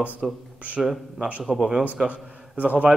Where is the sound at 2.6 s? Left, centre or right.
Right.